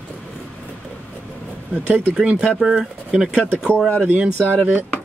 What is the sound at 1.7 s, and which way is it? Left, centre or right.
Speech, right.